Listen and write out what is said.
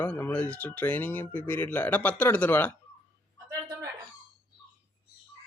നമ്മൾ just training പീരീഡിലാണ്. എടാ, പത്രം എടുത്തിട്ട് വാടാ.